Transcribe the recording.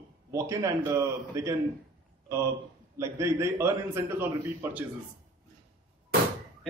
walk in and they can they earn incentives on repeat purchases.